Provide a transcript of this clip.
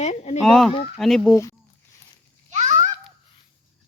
อันนี้ อ๋อ ดอกบุก อันนี้บุก